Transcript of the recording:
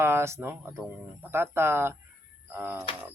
No, atong patata.